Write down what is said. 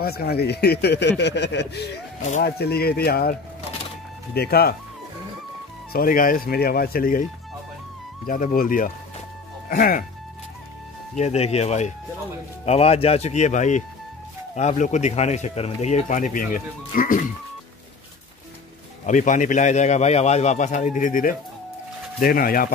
आवाज़ कहाँ गई? आवाज़ चली गई थी यार, देखा। सॉरी गाइस, मेरी आवाज़ चली गई, ज़्यादा बोल दिया। ये देखिए भाई, आवाज़ जा चुकी है भाई, आप लोग को दिखाने के चक्कर में। देखिए अभी पानी पियेंगे, अभी पानी पिलाया जाएगा भाई। आवाज़ वापस आ रही धीरे धीरे, देखना यहाँ।